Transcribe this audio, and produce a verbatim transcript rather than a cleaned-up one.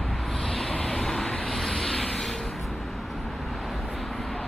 (no speech)